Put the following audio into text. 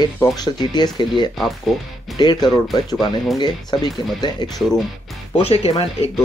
Boxer GTS के लिए आपको 1.5 करोड़ रुपए चुकाने होंगे। सभी कीमतें एक शोरूम। पोर्शे केमैन एक